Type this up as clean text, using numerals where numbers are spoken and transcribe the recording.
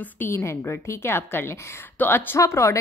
1500, ठीक है, आप कर लें। तो अच्छा प्रोडक्ट।